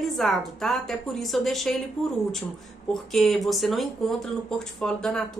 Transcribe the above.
Tá? Até por isso eu deixei ele por último, porque você não encontra no portfólio da Natura.